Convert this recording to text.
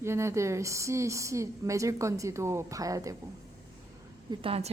얘네들 씨 맺을 건지도 봐야 되고. 일단.